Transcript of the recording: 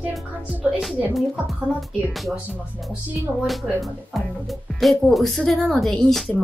てる感じだと S でも良かったかなっていう気はしますね。お尻の終わりくらいまであるので。で、こう薄手なのでインしても。